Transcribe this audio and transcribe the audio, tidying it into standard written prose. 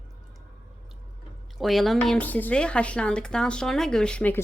Oyalamayayım sizi. Haşlandıktan sonra görüşmek üzere.